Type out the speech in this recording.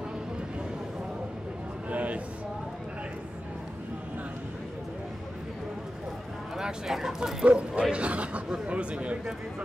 Nice. I'm actually entertained. We're posing him.